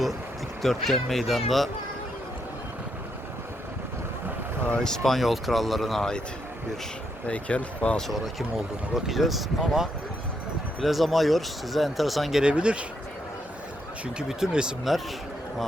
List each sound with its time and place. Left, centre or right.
0.6 s speech: centre
4.8 s speech: centre
7.3 s speech: centre
8.0 s speech: centre
12.4 s speech: centre
14.2 s speech: centre